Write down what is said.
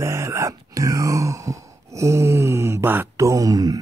Um batom.